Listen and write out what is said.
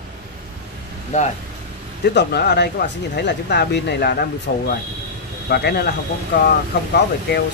Rồi tiếp tục nữa, ở đây các bạn sẽ nhìn thấy là chúng ta pin này là đang bị phù rồi, và cái nữa là không có về keo.